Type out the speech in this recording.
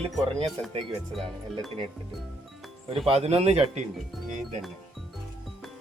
കുറഞ്ഞ സ്ഥലത്തേക്ക് വെച്ചതാണ്. എല്ലാത്തിനും എടുത്തിട്ട് ഒരു 11 ചട്ടിയുണ്ട് ഈ തന്നെ.